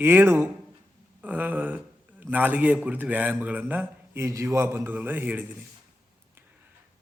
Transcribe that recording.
7 ನಾಲಿಗೆಯ ಕುರಿತು ವ್ಯಾಯಾಮಗಳನ್ನು ಈ ಜೀವಾಬಂಧದಲ್ಲಿ ಹೇಳಿದ್ದೀನಿ.